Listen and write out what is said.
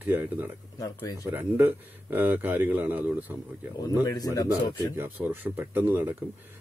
ആയിട്ട് നടക്കും. നടക്കുകയും അപ്പൊ രണ്ട് കാര്യങ്ങളാണ് അതുകൊണ്ട് സംഭവിക്കുക. ഒന്ന്, മരുന്ന് അകത്തേക്ക് അബ്സോർപ്ഷൻ പെട്ടെന്ന് നടക്കും.